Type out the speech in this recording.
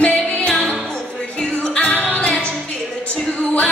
Maybe I'm a fool for you. I know that you feel it too.